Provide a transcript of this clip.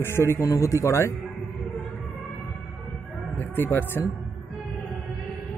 ঐশ্বরিক অনুভূতি করায়, দেখতেই পাচ্ছেন।